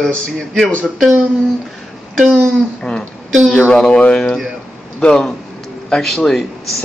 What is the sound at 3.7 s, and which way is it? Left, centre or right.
Speech, centre.